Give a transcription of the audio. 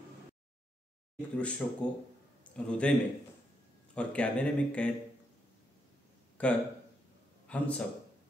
दृश्यों को हृदय में और कैमरे में कैद कर हम सब।